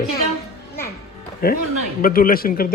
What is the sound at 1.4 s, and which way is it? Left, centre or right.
Speech, left.